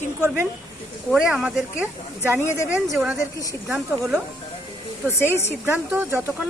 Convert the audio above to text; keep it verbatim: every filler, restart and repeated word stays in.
করবেন, করে আমাদেরকে জানিয়ে দেবেন যে ওনাদের কি সিদ্ধান্ত হলো। তো সেই সিদ্ধান্ত যতক্ষণ।